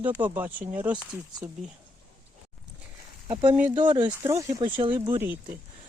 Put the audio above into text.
До побачення, ростіть собі. А помідори ось трохи почали буріти.